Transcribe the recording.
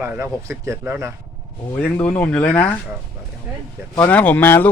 ไหร่แล้ว67แล้วนะ โอ้ยังดูหนุ่มอยู่เลยนะ ครับตอนนี้67 ตอนนั้นผมมาลูก